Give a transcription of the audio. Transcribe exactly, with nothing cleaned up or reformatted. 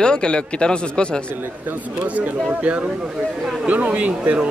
Que le quitaron sus cosas. Que le quitaron sus cosas, que lo golpearon. Yo no vi, pero...